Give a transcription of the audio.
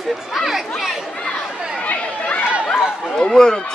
Go with him.